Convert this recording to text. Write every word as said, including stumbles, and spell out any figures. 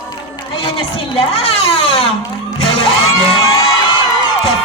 Ayan na sila! Hello again.